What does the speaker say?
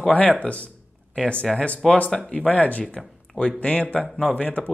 Corretas? Essa é a resposta e vai a dica. 80, 90%